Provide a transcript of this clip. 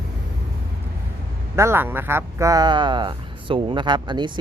ด้านหลังนะครับก็ สูงนะครับ อันนี้